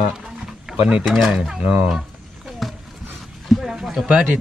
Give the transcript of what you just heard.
Penitinya ini. No. Coba di.